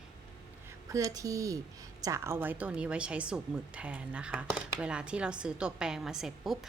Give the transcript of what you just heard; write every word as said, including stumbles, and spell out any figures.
เพื่อที่จะเอาไว้ตัวนี้ไว้ใช้สูบหมึกแทนนะคะ เวลาที่เราซื้อตัวแปรงมาเสร็จปุ๊บ